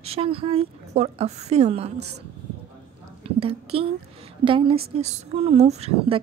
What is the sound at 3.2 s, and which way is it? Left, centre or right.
A woman's voice, centre.